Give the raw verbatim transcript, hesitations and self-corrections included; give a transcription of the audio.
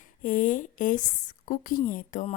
A S কুকিংয়ে। তো।